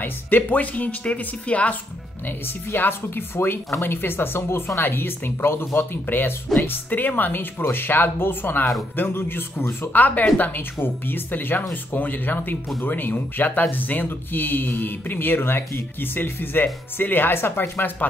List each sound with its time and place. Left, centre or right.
0.0 s speech: left
2.2 s speech: left
9.9 s speech: left